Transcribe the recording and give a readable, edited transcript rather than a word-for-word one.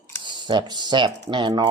แซ่บๆ แน่นอน